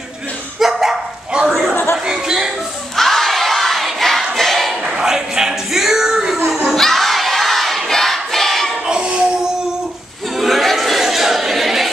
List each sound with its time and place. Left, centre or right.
0.6 s dog: centre
1.5 s chatter: centre
2.0 s a sound: centre
3.0 s crowd: centre
4.4 s a sound: centre
4.8 s music: centre
6.7 s crowd: centre
8.8 s music: right
10.3 s a sound: centre